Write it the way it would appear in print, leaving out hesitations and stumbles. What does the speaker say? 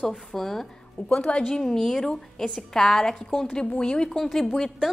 Sou fã, o quanto eu admiro esse cara que contribuiu e contribui tanto.